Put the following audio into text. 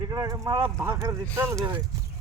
तिकडे मला भाकर दे, चल घरी.